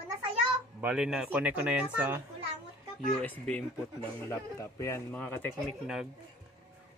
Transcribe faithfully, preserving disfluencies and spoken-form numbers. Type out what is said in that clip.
Bali na connect ko na yan sa U S B input ng laptop. Yan mga kateknik, nag